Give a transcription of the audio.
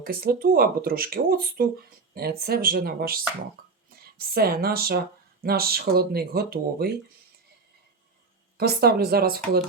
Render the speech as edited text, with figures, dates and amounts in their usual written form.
Кислоту або трошки оцту, це вже на ваш смак. Все, наш холодник готовий. Поставлю зараз в холодильник.